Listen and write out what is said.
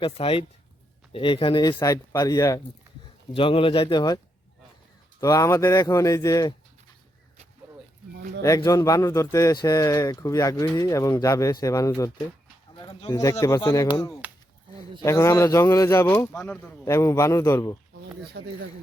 একটা সাইড, এখানে এই সাইড পারিয়া জঙ্গলে যাইতে হয়। তো আমাদের এখন এই যে একজন বানর ধরতে সে খুবই আগ্রহী এবং যাবে সে বানর ধরতে, দেখতে পাচ্ছেন। এখন এখন আমরা জঙ্গলে যাব এবং বানর ধরবো।